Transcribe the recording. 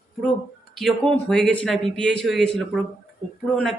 পুরো কীরকম হয়ে গেছিলাম, পিপিএইচ হয়ে গেছিলো পুরো পুরো না।